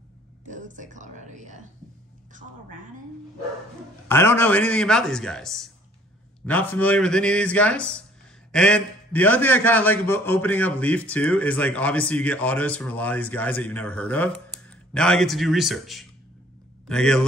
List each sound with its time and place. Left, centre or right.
0.5 s speech: right
4.1 s a man's voice: centre